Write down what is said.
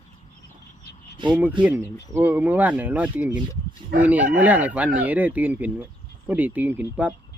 โอ้ มื้อคืนนี่ โอ้ มื้อวานนี่เนาะ ตื่นขึ้น มื้อนี้ มื้อแลงให้ฝันนี่เด้อ ตื่นขึ้น พอดีตื่นขึ้นปั๊บ